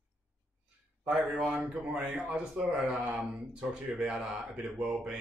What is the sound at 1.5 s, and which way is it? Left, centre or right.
Speech, right.